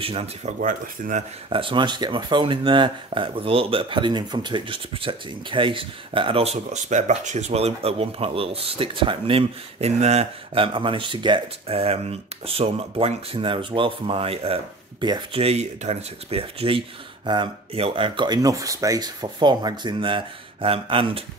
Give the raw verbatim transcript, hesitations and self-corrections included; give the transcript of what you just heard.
Anti-fog wipe left in there. Uh, so I managed to get my phone in there uh, with a little bit of padding in front of it just to protect it in case. Uh, I'd also got a spare battery as well at one point, a little stick type N I M in there. Um, I managed to get um, some blanks in there as well for my uh, B F G, Dynatex B F G. Um, you know, I've got enough space for four mags in there, um, and